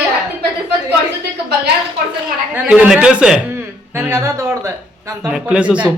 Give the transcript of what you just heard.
10-20 ರೂಪಾಯಿ ಕೊಡ್ಸೋದಕ್ಕೆ ಬಂಗಾರ ಕೊಡ್ಸಂಗ್ ಮಾಡಾಕ. ಇದು ನೆಕ್ಲೆಸ್. ನನಗದ ದೊಡ್ಡದು ನಮ್ ತಮ್ಮ. ನೆಕ್ಲೆಸ್.